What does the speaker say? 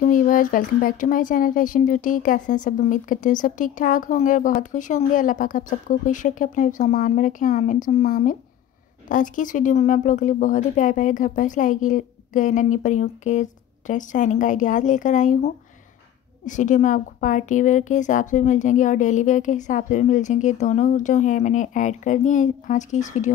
Viewers, welcome back to my channel Fashion Beauty. कैसे हैं सब? उम्मीद करते हैं सब ठीक ठाक होंगे और बहुत खुश होंगे। अल्लाह पाक आप सबको खुश रखे, अपने सामान में रखे, आमीन सुम्मा आमीन। तो आज की इस वीडियो में मैं आप लोगों के लिए बहुत ही प्यारे प्यारे घर पर सिलाई किए गए नन्ही परियों के dress designing ideas लेकर आई हूँ। इस वीडियो में आपको पार्टी वेयर के हिसाब से भी मिल जाएंगे और डेली वेयर के हिसाब से भी मिल जाएंगे। दोनों जो है मैंने ऐड कर दिए हैं आज की इस वीडियो।